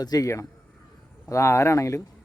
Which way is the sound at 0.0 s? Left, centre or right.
Left.